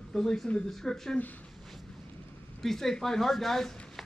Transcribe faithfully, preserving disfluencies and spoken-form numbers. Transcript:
The link's in the description. Be safe, fight hard, guys.